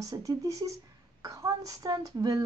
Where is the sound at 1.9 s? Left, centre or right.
Right.